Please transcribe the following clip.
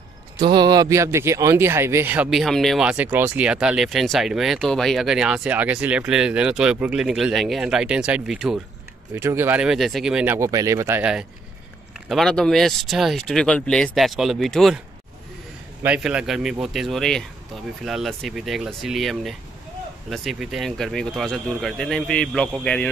तो अभी आप देखिए on the highway, अभी हमने वहाँ से क्रॉस लिया था left hand side में। तो भाई अगर यहाँ से आगे से लेफ्ट ले लेते हैं ना चोलापुर के लिए निकल जाएंगे। And right hand side Bithur. Bithur के बारे में जैसे कि मैंने आपको पहले ही बताया है, the one of the best historical place that's called Bithoor. भाई फिलहाल गर्मी बहुत तेज़ हो रही है, तो अभी फ़िलहाल लस्सी पीते हैं। एक लस्सी ली है हमने, लस्सी पीते हैं, गर्मी को थोड़ा सा दूर करते हैं, फिर ब्लॉग को कैरी।